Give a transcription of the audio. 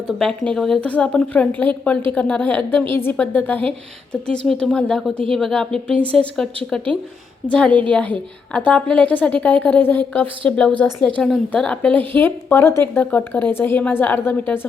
Back neck वगैरे, तसंच आपण फ्रंटलाही पलटी करणार आहे. एकदम इझी पद्धत आहे, तर तीच मी तुम्हाला दाखवते. ही बघा, आपली प्रिन्सेस कटची कटिंग झालेली आहे. आता आपल्याला याच्यासाठी काय करायचं आहे, कफ्सचे ब्लाऊज असल्याच्या नंतर आपल्याला हे परत एकदा कट करायचं आहे. हे माझं अर्धा मीटरचं.